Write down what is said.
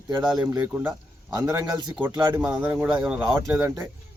తేడాలు ఏం లేకుండా అందరం కలిసి కొట్లాడి మనందరం కూడా ఏమైనా రావట్లేదంటే.